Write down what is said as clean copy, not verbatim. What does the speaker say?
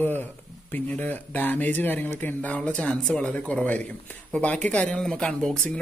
പിന്നീട് ഡാമേജ് കാര്യങ്ങളൊക്കെ ഉണ്ടാകാനുള്ള ചാൻസ് വളരെ കുറവായിരിക്കും. അപ്പോൾ ബാക്കി കാര്യങ്ങൾ നമുക്ക് അൺബോക്സിംഗിൽ.